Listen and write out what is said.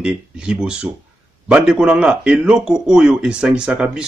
Liboso. Bandeko na nga, eloko oyo esangisaka biso.